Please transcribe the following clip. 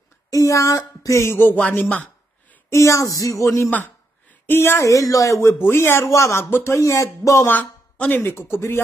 Iran pay igho owa ne ima, iran zẹ igho ne ima, iran he lọ ẹvbo ebo, iran rua mwa gbe otọ, iran gbe ọmwa. Ọnii emwi ne Kokobiri ya.